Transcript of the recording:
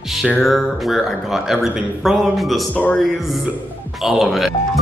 Share where I got everything from, the stories, all of it.